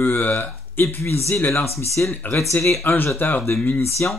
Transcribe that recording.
Épuiser le lance-missile, retirer un jeteur de munitions.